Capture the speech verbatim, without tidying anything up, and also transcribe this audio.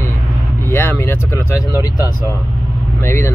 Y yeah, I mean, esto que lo estoy haciendo ahorita, so maybe the